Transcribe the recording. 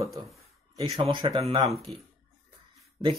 এই সমস্যাটার নাম কি? দেখি।